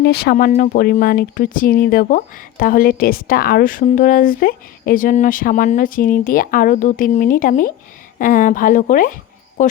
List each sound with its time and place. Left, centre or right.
0.0 s speech: left